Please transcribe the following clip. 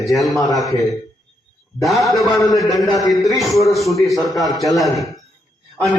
જેલમાં રાખે. દાબ દબાણ અને દંડાથી 30 વર્ષ સુધી સરકાર ચલાવી અને.